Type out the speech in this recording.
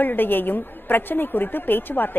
இடையேயும் பிரச்சினை குறித்து பேச்சுவார்த்தை.